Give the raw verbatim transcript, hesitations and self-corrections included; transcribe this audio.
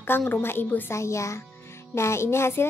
Belakang rumah ibu saya. Nah, ini hasil.